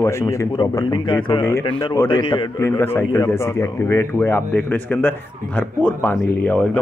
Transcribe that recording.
Washing machine proper complete हो गई है और ये टब क्लीन का साइकिल जैसे कि एक्टिवेट हुआ है, आप देख रहे हो इसके अंदर भरपूर पानी लिया हुआ, एकदम।